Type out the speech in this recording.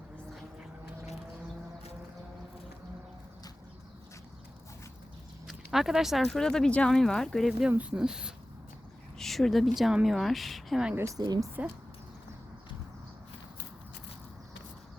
Arkadaşlar şurada da bir cami var. Görebiliyor musunuz? Şurada bir cami var. Hemen göstereyim size.